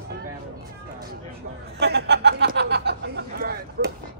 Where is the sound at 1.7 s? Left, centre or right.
Right.